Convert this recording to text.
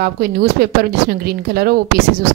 आप कोई न्यूज़पेपर जिसमें ग्रीन कलर हो वो पीसेस।